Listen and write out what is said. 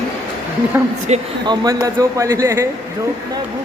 आणि आमचे अमनला झोप आलेली आहे. झोप नाही, भूक.